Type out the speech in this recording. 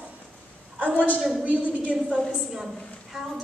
I want you to really begin focusing on how